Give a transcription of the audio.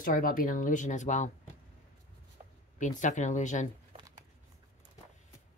Story about being an illusion as well. Being stuck in illusion.